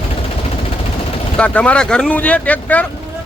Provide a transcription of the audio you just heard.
તો આ તમારા ઘરનું છે ટ્રેક્ટર?